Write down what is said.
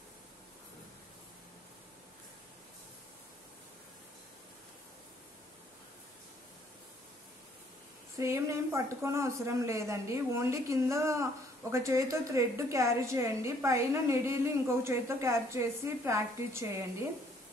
Frame ఏం పట్టుకోని అవసరం లేదండి, ఓన్లీ కింద ఒక చేతితో థ్రెడ్ క్యారీ చేయండి, పైన నిడిలు ఇంకొక చేతితో క్యారీ చేసి ప్రాక్టీస్ చేయండి.